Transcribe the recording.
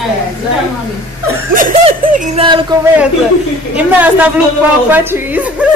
You not look over here, sir. You not stop look for Patrice.